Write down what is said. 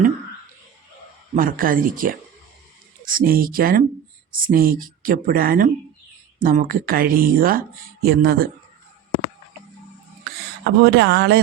മറക്കാതിരിക്കുക. സ്നേഹിക്കാനും സ്നേഹിക്കപ്പെടാനും നമുക്ക് കഴിയുക എന്നത്. അപ്പോൾ ഒരാളെ.